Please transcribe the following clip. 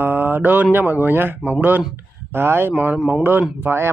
Đơn nhá mọi người nhá, móng đơn. Đấy, móng đơn. Và em.